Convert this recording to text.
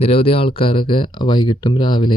നിരവധി ആൾക്കാരൊക്കെ വൈകിട്ടും രാവിലെ.